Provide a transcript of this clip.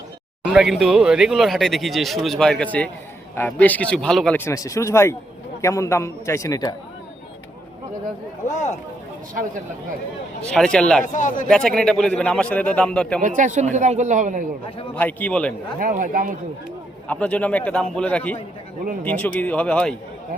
আমরা কিন্তু রেগুলার হাটে দেখি যে সুরজ ভাইয়ের কাছে বেশ কিছু ভালো কালেকশন আসছে। সুরজ ভাই, কেমন দাম চাইছেন এটা? 4.5 লাখ ভাই। 4.5 লাখ। বেচা কিনাটা বলে দেবেন, আমার সাথে তো দাম দর তেমন 400 নিচে দাম করলে হবে না এগুলো। ভাই কি বলেন? হ্যাঁ ভাই, দাম হচ্ছে। আপনার জন্য আমি একটা দাম বলে রাখি। বলুন ভাই। 300 কি হবে? হয়?